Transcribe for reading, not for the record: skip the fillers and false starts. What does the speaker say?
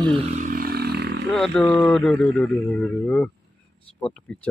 Aduh, aduh, aduh. Spot tepi.